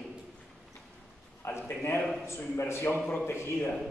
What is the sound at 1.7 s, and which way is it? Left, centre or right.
Speech, left.